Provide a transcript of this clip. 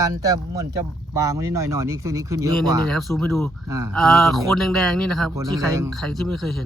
แต่เหมือนจะบางกว่านี้หน่อยๆนี่ช่วงนี้ขึ้นเยอะกว่า นี่นี่นี่นะครับซูมให้ดู โคนแดงๆนี่นะครับ โคนแดงๆ ที่ใครใครที่ไม่เคยเห็น